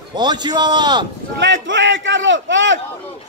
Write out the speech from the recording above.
Pojď, Chihuahua! Tohle je tvoje, Karlo, pojď!